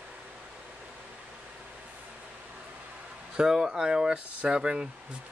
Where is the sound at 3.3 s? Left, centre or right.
Centre.